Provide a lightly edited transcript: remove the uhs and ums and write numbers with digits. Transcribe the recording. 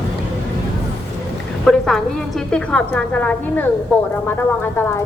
ผู้โดยสารที่ยืนชิดติดขอบชานชาลาที่ 1 โปรดระมัดระวังอันตราย